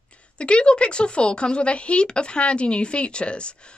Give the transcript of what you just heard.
The Google Pixel 4 comes with a heap of handy new features.